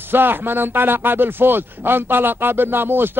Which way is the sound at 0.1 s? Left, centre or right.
Right.